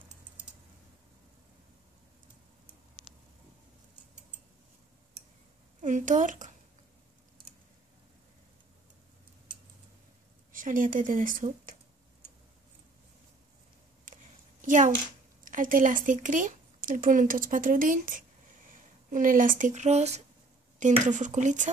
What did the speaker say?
Întorc și alia de dedesubt. Iau alt elastic gri, îl pun în toți patru dinți, un elastic roz dintr-o furculiță.